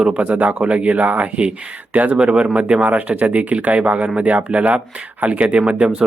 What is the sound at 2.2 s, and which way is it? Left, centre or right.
Speech, right.